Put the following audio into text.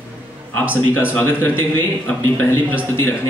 आप सभी का स्वागत करते हुए अपनी पहली प्रस्तुति रखने।